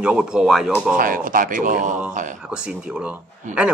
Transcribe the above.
咗會破壞咗個係個大髀個造型咯，係啊個線條咯。Anyway。